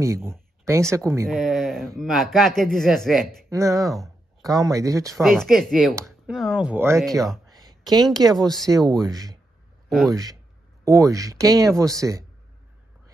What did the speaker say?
Pensa comigo. É, macaco é 17. Não, calma aí, deixa eu te falar. Você esqueceu. Não, vô, olha aqui, ó. Quem que é você hoje? Hoje. Hoje, quem é você?